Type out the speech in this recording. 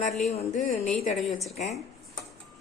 வந்து நெய் தடவி வச்சுருக்கேன்.